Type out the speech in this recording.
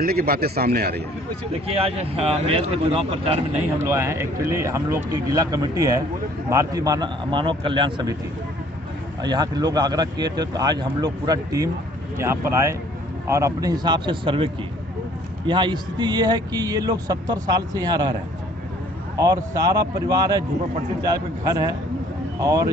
की बातें सामने आ रही है। देखिए, आज मेयर के चुनाव प्रचार में नहीं हम लोग आए हैं। एक्चुअली हम लोग की जिला कमेटी है भारतीय मानव कल्याण समिति, यहाँ के लोग आग्रह किए थे तो आज हम लोग पूरा टीम यहाँ पर आए और अपने हिसाब से सर्वे किए। यहाँ स्थिति ये है कि ये लोग 70 साल से यहाँ रह रहे हैं और सारा परिवार है, झोपड़पट्टी टाइप का घर है और।